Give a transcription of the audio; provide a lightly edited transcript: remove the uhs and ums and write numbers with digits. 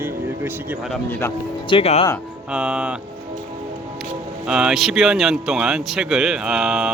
읽으시기 바랍니다. 제가 10여 년 동안 책을